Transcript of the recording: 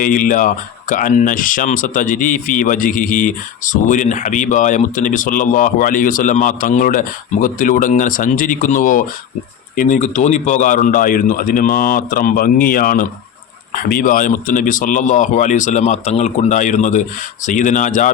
ഇല്ല. കഅന്ന ശംസ തജ്രി ഫീ വജ്ഹിഹി, സൂര്യൻ ഹബീബായ മുത്തുനബി സല്ലല്ലാഹു അലൈഹി വസല്ലമ തങ്ങളുടെ മുഖത്തിലൂടെ ഇങ്ങനെ സഞ്ചരിക്കുന്നുവോ എന്നെനിക്ക് തോന്നിപ്പോകാറുണ്ടായിരുന്നു. അതിന് മാത്രം ഭംഗിയാണ് ഹബീബായ മുത്തുനബി സല്ലല്ലാഹു അലൈഹി വസല്ലമ തങ്ങൾക്കുണ്ടായിരുന്നത്. സയ്യിദനാ.